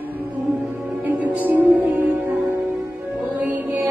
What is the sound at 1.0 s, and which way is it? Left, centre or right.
Music, right.